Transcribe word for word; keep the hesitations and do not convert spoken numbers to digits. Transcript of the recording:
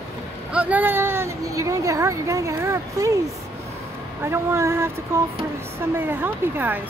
Oh, no, no, no, no, you're gonna get hurt. You're gonna get hurt. Please. I don't wanna have to call for somebody to help you guys.